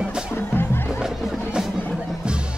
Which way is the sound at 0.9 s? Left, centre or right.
Centre.